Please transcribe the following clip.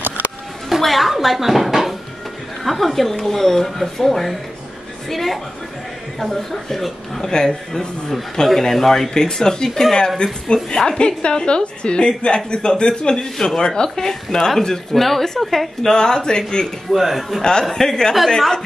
Wait, I don't like my pumpkin. My pumpkin look a little deformed. See that? A little hump in it. Okay, so this is a pumpkin that Nari picked, so she can have this one. I picked out those two. Exactly, so this one is yours. Okay. No, I'm just playing. No, it's okay. No, I'll take it. What? I'll take it.